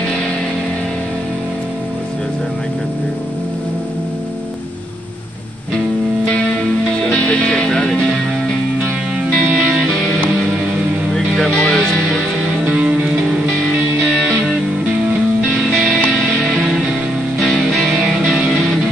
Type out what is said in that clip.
Poslije neke. Se nigde možeš pucati.